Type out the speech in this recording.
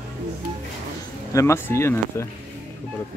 Ela é macia, né? Até.